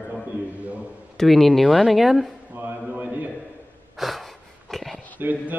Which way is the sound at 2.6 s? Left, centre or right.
Right.